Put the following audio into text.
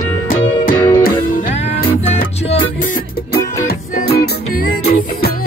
Now that you're here, I said it's so.